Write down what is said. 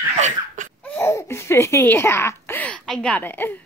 Yeah, I got it.